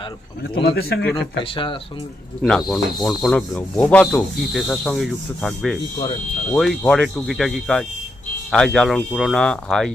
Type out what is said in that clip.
মানে তোমাদের সঙ্গে কোনো পেশার সঙ্গে যুক্ত? না, কোনো বোন কোনো বোবা তো কি পেশার সঙ্গে যুক্ত থাকবে? কি করেন তারা? ওই ঘরে টুকিটাকি কাজ, আই জ্বালন করো না, আই.